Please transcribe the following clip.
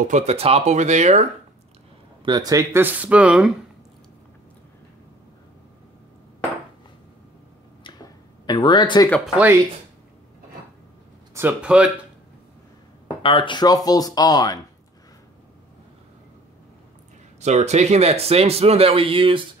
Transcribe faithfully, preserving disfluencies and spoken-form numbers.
We'll put the top over there. I'm gonna take this spoon and we're gonna take a plate to put our truffles on. So we're taking that same spoon that we used